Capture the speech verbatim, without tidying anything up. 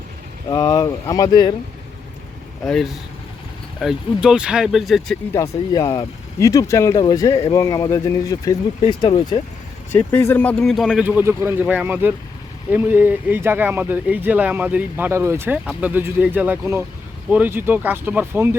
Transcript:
আহ, আমাদের এই এই উজ্জ্বল সাহেবের যে ইট আছে, ইয়া ইউটিউব চ্যানেলটা রয়েছে এবং আমাদের যে নিজস্ব ফেসবুক পেজটা রয়েছে, সেই পেজের মাধ্যমে কিন্তু অনেকে যোগাযোগ করেন যে ভাই আমাদের এই এই জায়গায়, আমাদের এই জেলায় আমাদের ইট ভাটা রয়েছে, আপনাদের যদি এই জেলায় কোনো পরিচিত কাস্টমার ফোন দিয়ে।